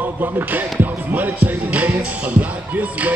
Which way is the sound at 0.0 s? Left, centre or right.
Right.